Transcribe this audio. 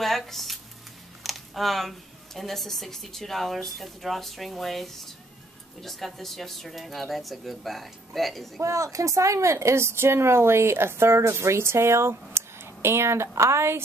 2X. And this is $62. Got the drawstring waist. We just got this yesterday. Now that's a good buy. That is a good buy. Consignment is generally a third of retail, and I